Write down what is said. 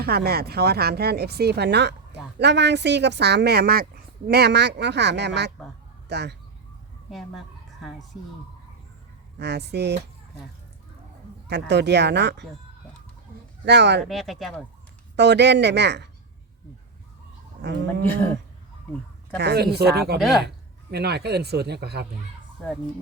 ค่ะแม่เขาถามแทน FC เพิ่นเนาะ จ้ะ ระหว่าง4กับ3แม่มัก แม่มักเนาะค่ะ แม่มัก บ่ จ้ะ แม่มัก54 54 จ้ะ กันตัวเดียวเนาะ จ้ะ แล้ว แม่ก็จะบอก โตเด่นได้แม่ นี่มันเยอะนี่กับ ค่ะ เอิ้นสูตร 43 นี่ก็ เด้อ แม่น้อยก็เอิ้นสูตรนี่ก็ครับเนี่ย ส่วน